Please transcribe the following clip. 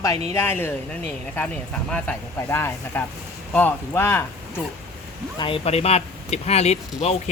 ใบนี้ได้เลยนั่นเองนะครับเนี่ยสามารถใส่ลงไปได้นะครับ ก็ถือว่าจุ ในปริมาตร 15 ลิตร ถือว่าโอเค